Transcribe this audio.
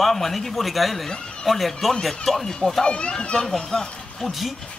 Moi, qu'il faut regarder les gens, on les donne des tonnes de portables pour prendre comme ça, pour dire.